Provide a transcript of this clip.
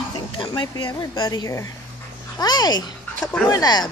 I think that might be everybody here. Hi, a couple more labs.